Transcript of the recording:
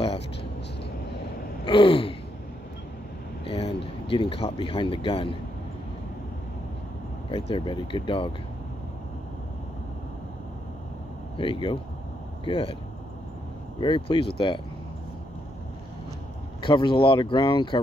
Left. And getting caught behind the gun. Right there, Betty. Good dog. There you go. Good. Very pleased with that. Covers a lot of ground.